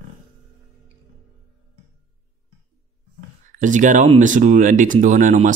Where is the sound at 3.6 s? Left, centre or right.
Right.